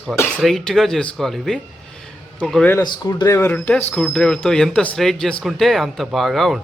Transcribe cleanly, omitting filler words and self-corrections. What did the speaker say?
స్ట్రైట్గా చేసుకోవాలి ఇవి. ఒకవేళ స్క్రూ డ్రైవర్ ఉంటే స్క్రూ డ్రైవర్తో ఎంత స్ట్రైట్ చేసుకుంటే అంత బాగా ఉంటుంది.